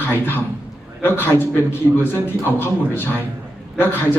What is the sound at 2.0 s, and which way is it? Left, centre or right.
A man's voice, left.